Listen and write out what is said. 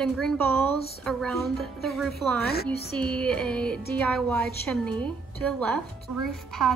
And green balls around the roof line. You see a DIY chimney to the left, roof